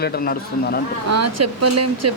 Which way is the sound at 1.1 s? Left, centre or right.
Right.